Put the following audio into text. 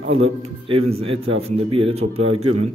Alıp evinizin etrafında bir yere toprağa gömün.